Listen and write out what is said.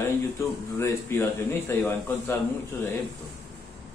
En YouTube respiracionista y va a encontrar muchos ejemplos.